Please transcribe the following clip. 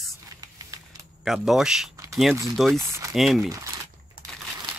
Kadosh 502M.